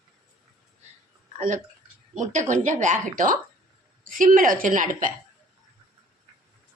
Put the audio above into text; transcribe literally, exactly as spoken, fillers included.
அந்த முட்டை கொஞ்சம் வேகட்டும். சிம்மில் வச்சிடணும் அடுப்பை.